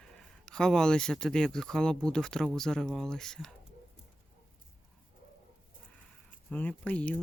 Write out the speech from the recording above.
Ховалися туди, як халабуду в траву заривалися. Вони поїли.